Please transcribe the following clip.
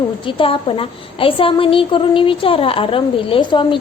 उचित आपणा. ऐसा मनी करुनी विचारा आरंभिले स्वामी.